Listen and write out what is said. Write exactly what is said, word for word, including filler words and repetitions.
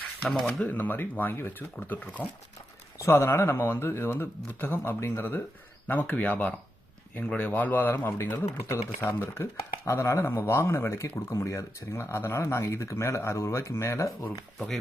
நம்ம வந்து இந்த மாதிரி வாங்கி வச்சு கொடுத்துட்ருக்கோம். ஸோ அதனால் நம்ம வந்து இது வந்து புத்தகம் அப்படிங்கிறது நமக்கு வியாபாரம், எங்களுடைய வாழ்வாதாரம் அப்படிங்கிறது புத்தகத்தை சார்ந்திருக்கு. அதனால் நம்ம வாங்கின விலைக்கே கொடுக்க முடியாது, சரிங்களா? அதனால் நாங்கள் இதுக்கு மேலே அறுபது ரூபாய்க்கு மேலே ஒரு தொகை.